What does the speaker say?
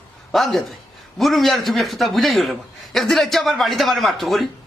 ও আমজাদ ভাই, বুরু মিয়ারে তুমি একটু তা বুঝাইও রে বা। একদিন আইছে আমার বাড়িত আমারে মারতো করি।